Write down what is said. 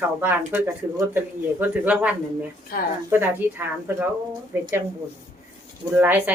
เข้าบ้านเพิ่นก็ถือลอตเตอรี่เพิ่นถือรางวัลนั่นแหม ค่ะ เพิ่นอธิษฐานเพิ่นว่าโอ้เป็นจังบุญ บุญหลายไส